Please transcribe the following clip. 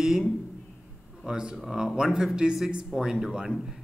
156.1.